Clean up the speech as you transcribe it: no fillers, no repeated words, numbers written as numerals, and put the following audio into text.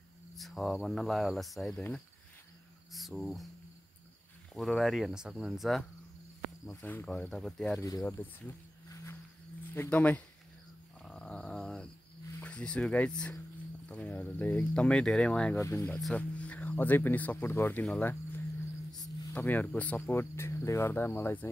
6 भन्न लाग्यो होला सायद होइन। सो कोदोबारी हेर्न सक्नुहुन्छ। म चाहिँ घर यतापट्टि आएर भिडियो गर्दैछु। एकदमै खुसी छु गाइज, तपाईँहरूले एकदमै धेरै माया गरिदिनु भएको छ, अझै पनि सपोर्ट गरिदिनु होला। तपाईँहरूको सपोर्टले गर्दा मलाई चाहिँ।